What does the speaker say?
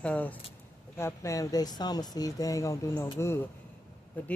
Because if I plant with their summer seeds, they ain't gonna do no good. But